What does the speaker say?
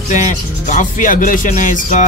हैं काफ़ी अग्रेशन है इसका।